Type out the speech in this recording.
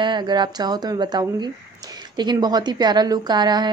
अगर आप चाहो तो मैं बताऊंगी, लेकिन बहुत ही प्यारा लुक आ रहा है।